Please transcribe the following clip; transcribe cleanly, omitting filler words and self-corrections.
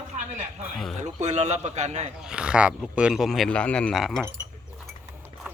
แต่ลูกปืนเรารับประกันให้ ครับลูกปืนผมเห็นแล้วแน่นหนามาก